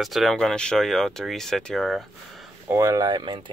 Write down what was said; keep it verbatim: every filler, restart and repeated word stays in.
Today I'm gonna show you how to reset your oil light maintenance.